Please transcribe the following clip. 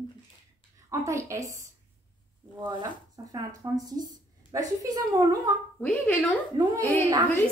En taille S. Voilà, ça fait un 36. Bah, suffisamment long, hein. Oui, il est long. Long et large.